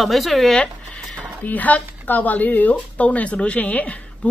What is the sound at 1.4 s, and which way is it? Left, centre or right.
Speech, left.